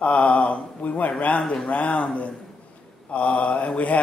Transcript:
We went round and round, and we had.